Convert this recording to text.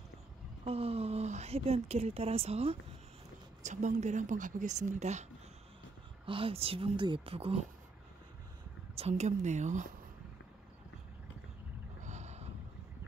해변길을 따라서 전망대를 한번 가보겠습니다. 아, 지붕도 예쁘고 정겹네요.